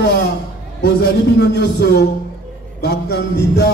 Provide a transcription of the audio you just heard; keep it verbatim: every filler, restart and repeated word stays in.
Bozali bino nyonso bakandida.